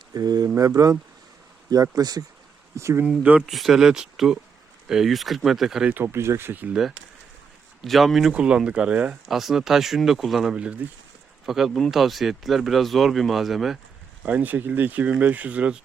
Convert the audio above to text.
Membran yaklaşık 2400 TL tuttu. 140 metrekareyi toplayacak şekilde. Cam yünü kullandık araya. Aslında taş yünü de kullanabilirdik. Fakat bunu tavsiye ettiler. Biraz zor bir malzeme. Aynı şekilde 2500 lira tuttu.